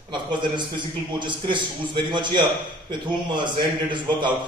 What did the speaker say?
And of course, then his physical coach is Chris, who's very much here, with whom Zain did his workout.